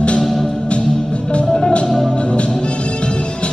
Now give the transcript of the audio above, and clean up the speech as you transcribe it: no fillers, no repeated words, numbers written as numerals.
(no speech)